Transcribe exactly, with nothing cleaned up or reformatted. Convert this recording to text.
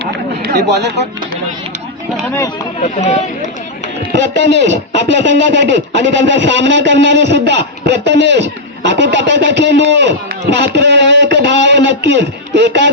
प्रथमेश आपल्या संघासाठी आणि त्यांचा सामना करणारे सुद्धा प्रथमेश. आखूड टप्प्याचा चेंडू, मात्र एक धाव नक्कीच एका.